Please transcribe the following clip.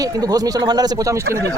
কিন্তু ঘোষ মিষ্টান্ন ভান্ডারে সে পচা মিষ্টি এনে দিয়েছে।